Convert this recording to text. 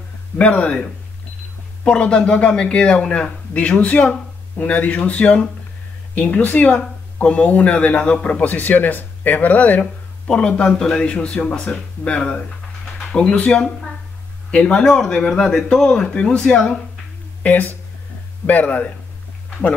Verdadero. Por lo tanto, acá me queda una disyunción inclusiva, como una de las dos proposiciones es verdadero, por lo tanto la disyunción va a ser verdadera. Conclusión, el valor de verdad de todo este enunciado es verdadero. Bueno.